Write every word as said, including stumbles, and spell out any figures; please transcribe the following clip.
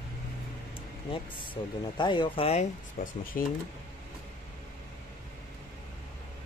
Next, so doon na tayo kay Express Machine.